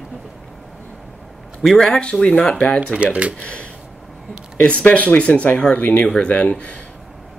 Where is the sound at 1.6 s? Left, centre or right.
Centre.